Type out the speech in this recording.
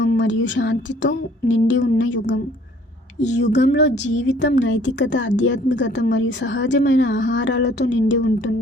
మరియు శాంతితో నిండి ఉన్న యుగం. ఈ యుగంలో జీవితం నైతికత, ఆధ్యాత్మికత మరియు సహజమైన ఆహారాలతో నిండి ఉంటుంది.